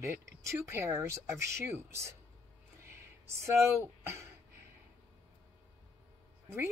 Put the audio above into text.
Two pairs of shoes. So,